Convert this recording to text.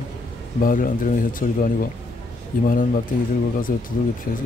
말을 안 들으면 회초리도 아니고 이만한 막대기 들고 가서 두들겨.